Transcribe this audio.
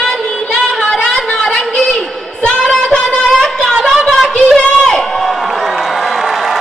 नीला, हरा, नारंगी, सारा धन आया, काला बाकी है।